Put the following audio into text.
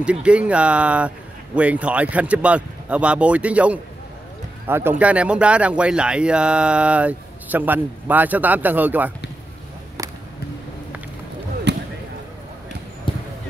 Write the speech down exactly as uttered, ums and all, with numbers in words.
Chứng kiến uh, quyền thoại Khanh Super và Bùi Tiến Dũng à, cùng các anh em bóng đá đang quay lại uh, sân banh ba sáu tám Tân Hương các bạn.